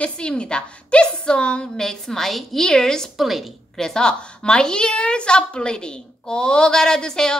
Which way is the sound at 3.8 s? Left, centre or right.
Centre.